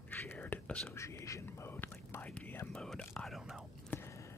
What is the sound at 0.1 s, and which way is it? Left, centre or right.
Whispering, centre.